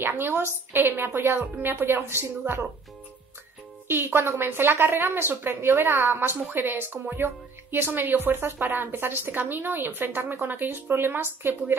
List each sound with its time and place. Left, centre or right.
0.0 s a sound: right
0.7 s a woman's voice: right
3.8 s a woman's voice: right